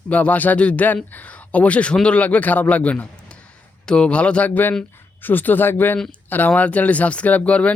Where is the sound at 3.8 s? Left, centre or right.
Centre; by 6.0 s left.